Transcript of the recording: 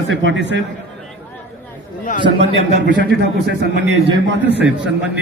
पाटील साहेब, सन्मान्य आमदार प्रशांतजी ठाकूर साहेब, सन्मान्य जय म्हात्रे साहेब, सन्मान्य.